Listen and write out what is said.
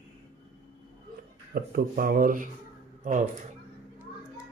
Auto power off.